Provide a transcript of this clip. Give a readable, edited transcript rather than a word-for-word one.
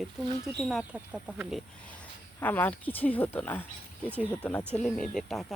তুমি যদি না থাকতা তাহলে আমার কিছুই হতো না, কিছুই হতো না। ছেলে মেয়েদের টাকা।